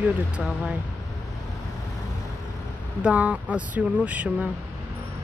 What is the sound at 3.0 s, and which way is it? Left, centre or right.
Speech, centre.